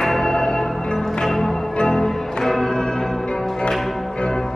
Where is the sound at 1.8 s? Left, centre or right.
Centre.